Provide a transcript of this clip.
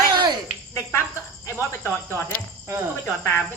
เด็กปั๊มก็ไอ้มอสไปจอดเนี่ย เออ ก็ไปจอดตาม